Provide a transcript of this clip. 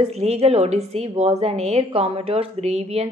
This legal odyssey was an Air Commodore's grievance.